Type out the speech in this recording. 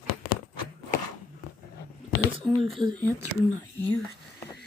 That's only because ants are not used.